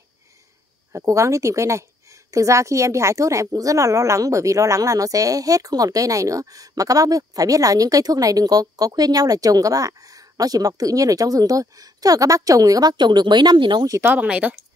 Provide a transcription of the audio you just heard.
Phải cố gắng đi tìm cây này. Thực ra khi em đi hái thuốc này em cũng rất là lo lắng, bởi vì lo lắng là nó sẽ hết, không còn cây này nữa. Mà các bác phải biết là những cây thuốc này đừng có khuyên nhau là trồng các bác ạ. Nó chỉ mọc tự nhiên ở trong rừng thôi. Chứ là các bác trồng thì các bác trồng được mấy năm thì nó cũng chỉ to bằng này thôi.